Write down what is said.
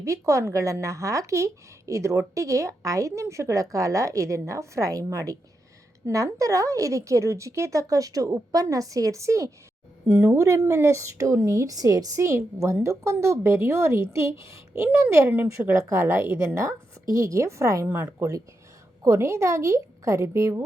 Baby ಕಾರ್ನ್ಗಳನ್ನು ಹಾಕಿ ಇದರೊಟ್ಟಿಗೆ 5 ನಿಮಿಷಗಳ ಕಾಲ ಇದನ್ನು ಫ್ರೈ ಮಾಡಿ. ನಂತರ ಇದಕ್ಕೆ ರುಚಿಗೆ ತಕ್ಕಷ್ಟು ಉಪ್ಪನ್ನು ಸೇರಿಸಿ, 100 ml ನೀರು ಸೇರಿಸಿ, ಒಂದಕ್ಕೊಂದು ಬೆರೆಯೋ ರೀತಿ ಇನ್ನೊಂದು 2 ನಿಮಿಷಗಳ ಕಾಲ ಇದನ್ನು ಹೀಗೆ ಫ್ರೈ ಮಾಡ್ಕೊಳ್ಳಿ. ಕೊನೆಯದಾಗಿ ಕರಿಬೇವು.